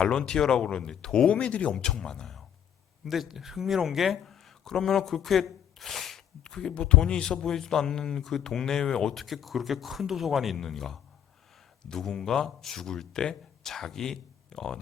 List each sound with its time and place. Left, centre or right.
0.0 s speech: centre
3.0 s speech: centre